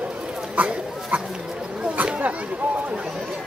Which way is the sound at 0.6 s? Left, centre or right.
Right.